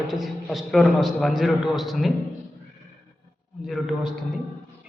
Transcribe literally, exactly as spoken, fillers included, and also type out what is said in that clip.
వచ్చేసి first floor వస్తుంది, one zero two వస్తుంది, one zero two వస్తుంది.